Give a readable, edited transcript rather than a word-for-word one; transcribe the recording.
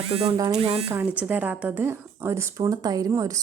അതുകൊണ്ടാണ് ഞാൻ കാണിച്ചു തരാത്തത്. ഒരു സ്പൂണ് തൈരും ഒരു